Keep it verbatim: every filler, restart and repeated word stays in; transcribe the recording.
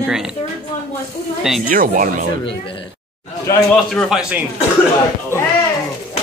Grant. Thanks. You're a watermelon. Really bad. Dragon Ball Super fight scene.